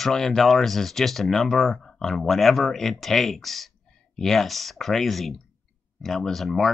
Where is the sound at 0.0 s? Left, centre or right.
Centre.